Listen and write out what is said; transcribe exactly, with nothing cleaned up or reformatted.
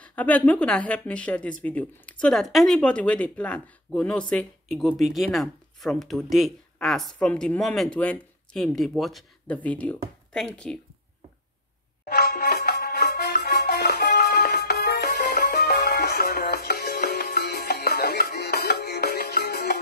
Abeg, make una help me share this video so that anybody wey dey plan go know say e go begin am from today, as from the moment when him dey watch the video. Thank you.